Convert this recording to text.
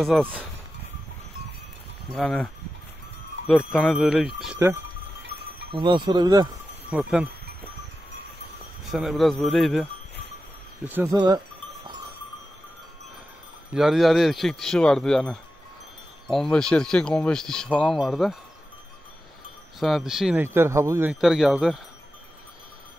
Az. Yani 4 tane de öyle gitti işte. Ondan sonra bir de zaten sene biraz böyleydi. Geçen sene yarı yarı erkek dişi vardı yani. 15 erkek 15 dişi falan vardı. Sonra dişi inekler, habı inekler geldi.